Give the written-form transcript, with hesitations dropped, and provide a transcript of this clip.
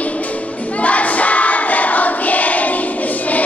Warszawę odwiedzić byśmy.